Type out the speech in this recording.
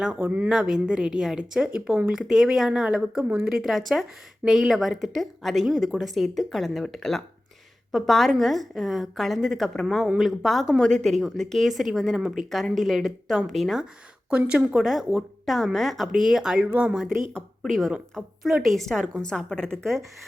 ஒன்றா வெந்து ரெடி ஆகிடுச்சு. இப்போ உங்களுக்கு தேவையான அளவுக்கு முந்திரி திராட்சை நெய்யில் வறுத்துட்டு அதையும் இது கூட சேர்த்து கலந்து விட்டுக்கலாம். இப்போ பாருங்கள், கலந்ததுக்கப்புறமா உங்களுக்கு பார்க்கும்போதே தெரியும், இந்த கேசரி வந்து நம்ம அப்படி கரண்டியில் எடுத்தோம் அப்படின்னா கொஞ்சம் கூட ஒட்டாமல் அப்படியே அல்வா மாதிரி அப்படி வரும். அவ்வளோ டேஸ்ட்டாக இருக்கும் சாப்பிட்றதுக்கு.